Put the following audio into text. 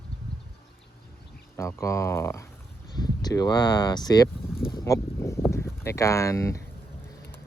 เราก็ ถือว่า save งบ ในการ